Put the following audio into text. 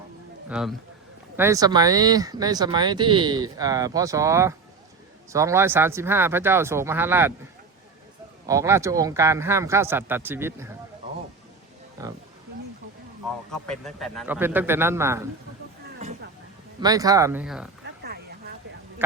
ครับ ในสมัยที่พศ 235 พระเจ้าโศกมหาราช ออกราชโองการห้ามฆ่าสัตว์ตัดชีวิต โอ้ ครับ อ๋อก็เป็นตั้งแต่นั้น ก็เป็นตั้งแต่นั้นมา ไม่ฆ่าไม่ฆ่า แล้วไก่อะคะไปเอา